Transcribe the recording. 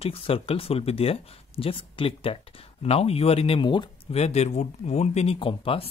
Circles will be there. Just click that. Now you are in a mode where there won't be any compass.